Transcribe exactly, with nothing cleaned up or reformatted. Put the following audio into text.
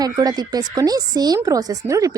Side కూడా తిప్పేసుకొని same process మీరు repeat.